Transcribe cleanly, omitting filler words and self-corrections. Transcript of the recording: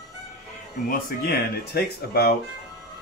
And once again, it takes about